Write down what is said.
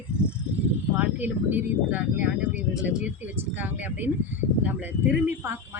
வாழ்க்கையில் முன்னேறி இருக்கிறார்களே, ஆண்டவர் இவர்களை உயர்த்தி வச்சிருக்காங்களே அப்படின்னு நம்மளை திரும்பி பார்க்க.